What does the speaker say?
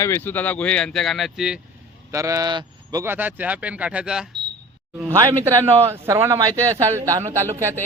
वेसूदादा गुहे यांच्या गाण्याची. तर बघू आता चहा पेन काठाचा. हाय मित्रांनो, सर्वांना माहिती असाल, डहाणू तालुक्यात.